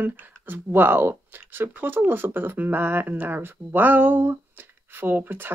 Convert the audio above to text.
As well. So put a little bit of myrrh in there as well for protection.